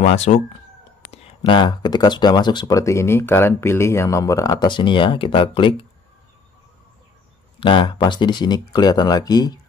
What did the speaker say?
Masuk. Nah, ketika sudah masuk seperti ini, kalian pilih yang nomor atas ini ya, kita klik. Nah, pasti di sini kelihatan lagi.